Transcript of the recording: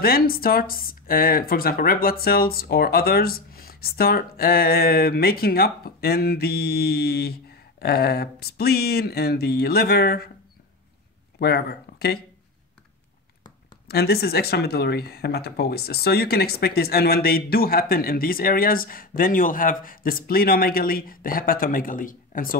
Then starts, for example, red blood cells or others start making up in the spleen, in the liver, wherever, okay? And this is extramedullary hematopoiesis. So you can expect this, and when they do happen in these areas, then you'll have the splenomegaly, the hepatomegaly, and so